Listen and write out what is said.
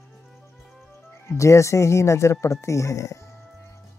जैसे ही नज़र पड़ती है।